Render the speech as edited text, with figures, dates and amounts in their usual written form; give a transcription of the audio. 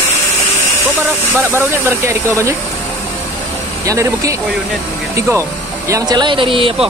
Ko bara unit barangkek di ko, Bang Ji? Yang dari Bukik? Tigo unit mungkin. Tigo. Yang ciek lai dari apo?